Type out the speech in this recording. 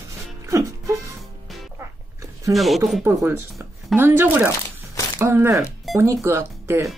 なんか男っぽい声でちゃった。なんじゃこりゃ。あのね、お肉あって、